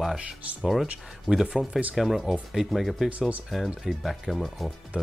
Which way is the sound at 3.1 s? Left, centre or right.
Right.